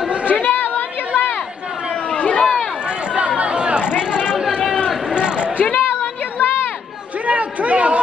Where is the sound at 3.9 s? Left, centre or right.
Left.